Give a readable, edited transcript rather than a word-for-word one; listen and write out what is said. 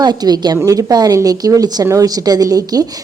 മാറ്റി വയ്ക്കാം. ഇനി ഒരു പാനിലേക്ക് വെളിച്ചെണ്ണ ഒഴിച്ചിട്ട് അതിലേക്ക്